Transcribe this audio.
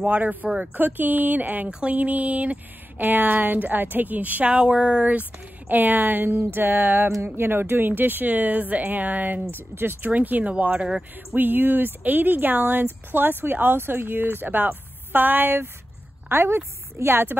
Water for cooking and cleaning and taking showers and, you know, doing dishes and just drinking the water. We used 80 gallons, plus we also used about